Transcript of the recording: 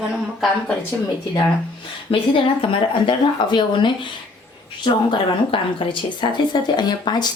કામ કરે છે મેથી દાણા. મેથી દાણા તમારા અંદરના અવયવોને સ્ટ્રોંગ કરવાનું કામ કરે છે. સાથે સાથે અહીંયા 5